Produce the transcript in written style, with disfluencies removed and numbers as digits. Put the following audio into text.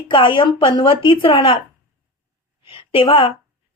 कायम पनवतीच राहणार. तेव्हा.